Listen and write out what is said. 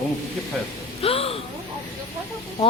너무 깊게 파였어요.